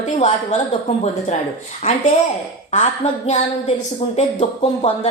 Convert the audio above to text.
వాటి వల్ల దుఃఖం పొందుతున్నాడు. అంటే ఆత్మజ్ఞానం తెలుసుకుంటే దుఃఖం పొందరు.